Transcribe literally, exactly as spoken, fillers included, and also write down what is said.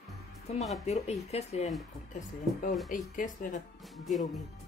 ثم غديروا اي كاس اللي عندكم، كاس العنبه ولا اي كاس اللي غديروا به.